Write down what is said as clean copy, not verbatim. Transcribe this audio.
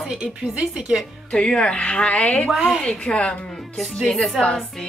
C'est épuisé, c'est que T'as eu un hype, puis t'es comme, qu'est-ce qui vient de se passer?